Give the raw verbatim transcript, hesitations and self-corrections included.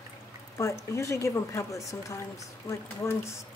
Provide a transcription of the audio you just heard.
But I usually give them pebblets sometimes, like once.